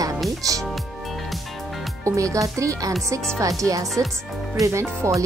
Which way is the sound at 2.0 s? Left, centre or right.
Right.